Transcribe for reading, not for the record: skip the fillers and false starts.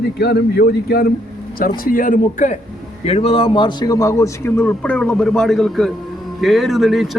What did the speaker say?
യോജിക്കാനും വിയോജിക്കാനും ചർച്ച ചെയ്യാനുമൊക്കെ 70-ാം വാർഷികം ആഘോഷിക്കുന്ന ഉൾപ്പെടെയുള്ള പരിപാടികൾക്ക് തേര് തെളിയിച്ച.